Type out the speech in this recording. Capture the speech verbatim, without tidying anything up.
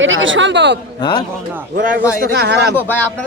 এটা কি সম্ভব? হ্যাঁ। ঘোড়ার গোস্ত খাওয়া হারাম। ভাই আপনারা।